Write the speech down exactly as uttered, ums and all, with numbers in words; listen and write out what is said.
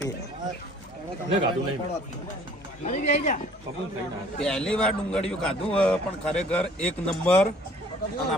પહેલી વાર ડુંગળીયું ખાધું હોય, પણ ખરેખર એક નંબર. અને.